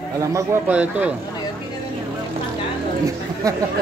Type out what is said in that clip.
A la más guapa de todas.